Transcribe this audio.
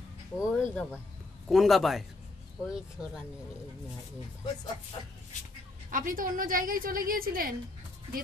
ওই গাবায়। কোন গাবায়? ওই ছোড়ানি। আপনি তো অন্য জায়গায় চলে গিয়েছিলেন। দিয়ে।